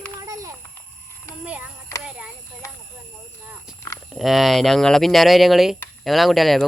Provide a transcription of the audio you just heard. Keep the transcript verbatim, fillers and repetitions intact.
ഞങ്ങളെ പിന്നാലെ വരും. ഞങ്ങൾ ഞങ്ങൾ ആൺകുട്ടികളല്ലേ.